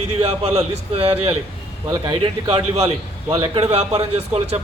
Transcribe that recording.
వీధి వ్యాపారుల లిస్ట్ తయారు చేయాలి, వాళ్ళకి ఐడెంటిటీ కార్డులు ఇవ్వాలి, వాళ్ళు ఎక్కడ వ్యాపారం చేసుకోవాలో.